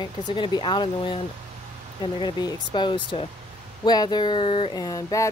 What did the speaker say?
Because they're going to be out in the wind and they're going to be exposed to weather and bad.